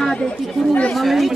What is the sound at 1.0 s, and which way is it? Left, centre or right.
Speech, centre.